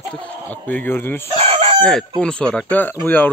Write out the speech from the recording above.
Akbey'i gördünüz. Evet, bonus olarak da bu yavru.